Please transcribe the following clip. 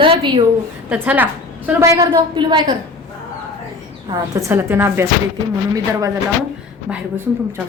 Love you. तर चला Sonu, bye कर दो. पिलू, बाय कर. हां, तर चला, त्यांना अभ्यास देते म्हणून मी दरवाजा लावून बाहेर बसून तुमच्या.